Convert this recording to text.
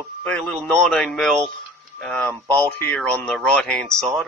Be a little 19mm bolt here on the right hand side.